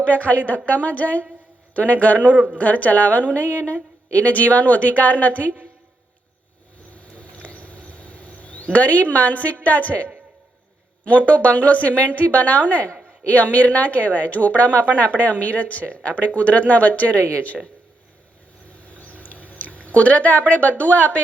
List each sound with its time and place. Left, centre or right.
0.0 s a woman's voice: left
2.3 s speech: right
2.6 s a woman's voice: left
6.9 s insect: left
8.7 s a woman's voice: left
18.7 s a sound: left